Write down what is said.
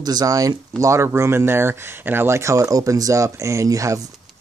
Design, a lot of room in there, and I like how it opens up and you have